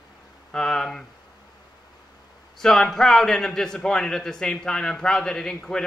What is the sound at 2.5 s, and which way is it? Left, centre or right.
A man's voice, centre.